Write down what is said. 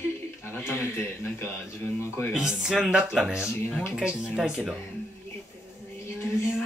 改めてなんか自分の声があるの一瞬だったね。もう一回聞きたいけど。ありがとうございます。